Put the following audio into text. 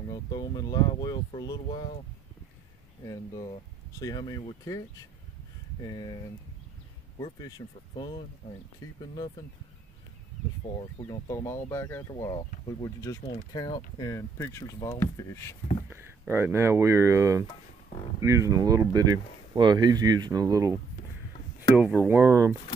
I'm gonna throw them in Livewell for a little while and see how many we catch. And we're fishing for fun. I ain't keeping nothing. As far as we're gonna throw them all back after a while. But we just want to count and pictures of all the fish. Right now we're using a little bitty, well, he's using a little silver worm.